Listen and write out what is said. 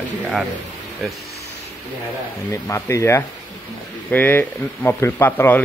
Wis. Ini mati ya. Kowe mobil patroli.